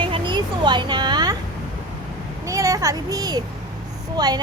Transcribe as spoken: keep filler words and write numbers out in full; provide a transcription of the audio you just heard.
คันนี้สวยนะ นี่เลยค่ะพี่ๆ สวย